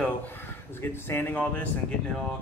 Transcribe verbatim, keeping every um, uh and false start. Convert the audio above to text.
So let's get to sanding all this and getting it all.